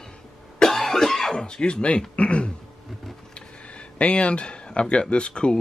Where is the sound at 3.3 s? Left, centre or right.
Left.